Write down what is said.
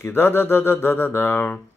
Да-да-да-да-да-да-да.